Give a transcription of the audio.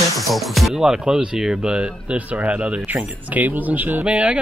There's a lot of clothes here, but this store had other trinkets, cables and shit. Man, I got